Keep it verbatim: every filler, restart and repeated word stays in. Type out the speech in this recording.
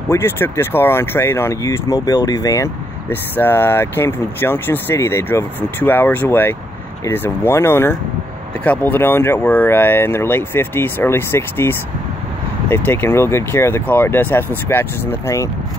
We just took this car on trade on a used mobility van. This uh, came from Junction City. They drove it from two hours away. It is a one owner. The couple that owned it were uh, in their late fifties, early sixties. They've taken real good care of the car. It does have some scratches in the paint.